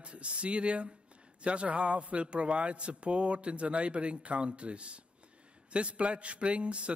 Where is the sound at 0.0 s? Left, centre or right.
Right.